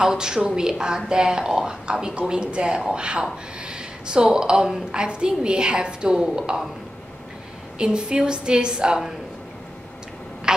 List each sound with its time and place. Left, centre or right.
0.0 s a woman's voice: centre
7.8 s a woman's voice: centre